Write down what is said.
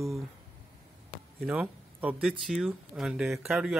You know, update you and carry you.